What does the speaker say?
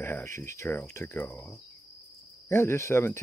Trail to go. Yeah, just 17.